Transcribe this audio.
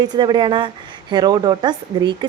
എവിടെയാണ്? Herodotus Greek.